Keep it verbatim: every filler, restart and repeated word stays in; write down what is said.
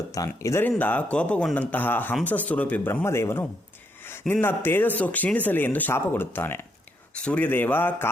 ಇದರಿಂದ ಕೋಪಗೊಂಡಂತಹ ಹಂಸಸ್ವರೂಪಿ ಬ್ರಹ್ಮದೇವನು ನಿನ್ನ ತೇಜಸ್ಸು ಕ್ಷೀಣಿಸಲಿ ಎಂದು ಶಾಪ ಕೊಡುತ್ತಾನೆ. ಸೂರ್ಯದೇವ.